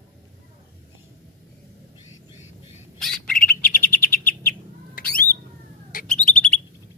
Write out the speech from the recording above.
(no speech)